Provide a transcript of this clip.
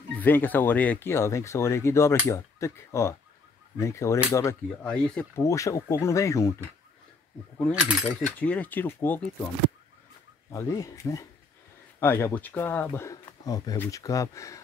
Vem com essa orelha aqui, ó. Vem com essa orelha aqui e dobra aqui, ó. Tuc, ó. Vem com essa orelha e dobra aqui, ó. Aí você puxa, o coco não vem junto. O coco não vem junto. Aí você tira o coco e toma. Ali, né? Ah, jabuticaba. Ó, o pé jabuticaba.